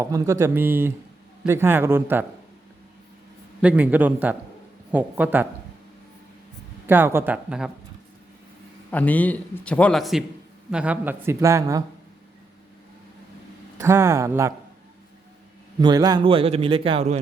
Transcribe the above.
มันก็จะมีเลข5ก็โดนตัด เลข1ก็โดนตัด6ก็ตัด9ก็ตัดนะครับ อันนี้เฉพาะหลัก10นะครับ หลัก10ล่างเนาะ ถ้าหลัก หน่วยล่างด้วยก็จะมีเลข9ด้วย